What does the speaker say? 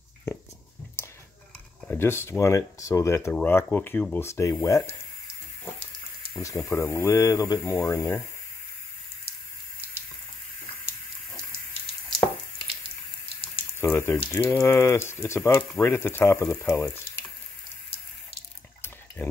I just want it so that the Rockwool cube will stay wet. I'm just going to put a little bit more in there so that they're just, it's about right at the top of the pellets. And